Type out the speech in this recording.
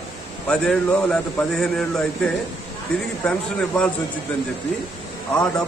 10 ఏళ్ళు లేకపోతే 15 ఏళ్ళు అయితే తిరిగి పెన్షన్ ఇవ్వాల్సి వచ్చిందని చెప్పి ఆ డబ్బు.